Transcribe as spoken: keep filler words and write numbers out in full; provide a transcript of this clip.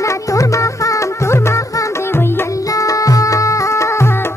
تور ماښام تور ماښام دی وی الله.